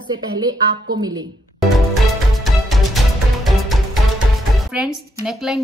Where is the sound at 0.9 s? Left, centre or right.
Centre.